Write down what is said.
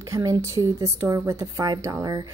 Come into the store with a $5.